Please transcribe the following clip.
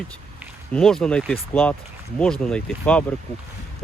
Можна знайти склад, можна знайти фабрику.